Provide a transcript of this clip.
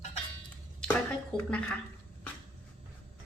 ค่อยๆคลุกนะคะ